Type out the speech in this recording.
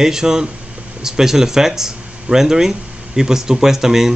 Special Effects, Rendering, y pues tú puedes también.